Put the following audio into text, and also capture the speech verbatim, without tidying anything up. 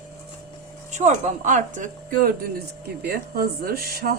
Çorbam artık gördüğünüz gibi hazır.